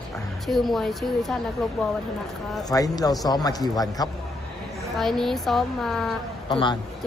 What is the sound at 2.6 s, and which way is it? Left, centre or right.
A man's voice, centre.